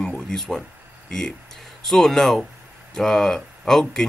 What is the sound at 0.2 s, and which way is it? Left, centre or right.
Speech, centre.